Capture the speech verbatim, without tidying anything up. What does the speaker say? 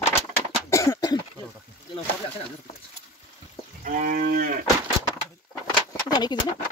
एक केजी।